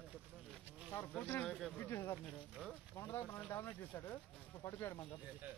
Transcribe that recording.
Sir, కూతురు beat చేశారు sir మీరు. మొన్నదాకా మనం డామినేట్ చేశాడు, ఇప్పుడు పడిపోయాడు మన దెబ్బకి.